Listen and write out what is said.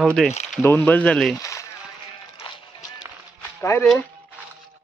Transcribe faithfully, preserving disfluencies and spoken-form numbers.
राहू दे, दोन बस झाले. काय रे?